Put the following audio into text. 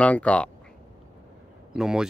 なんかの文字。